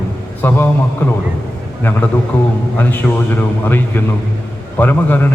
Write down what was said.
സഭാ മക്കളോടും ഞങ്ങളുടെ ദുഃഖവും അനുശോചനവും അറിയിക്കുന്നു. പരമകരുണ.